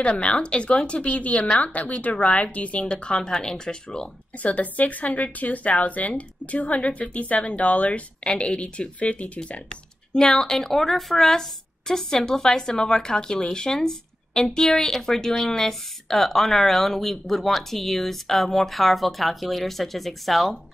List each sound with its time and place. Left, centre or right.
0.2 s speech: left
2.9 s speech: centre
4.4 s speech: left
10.1 s speech: centre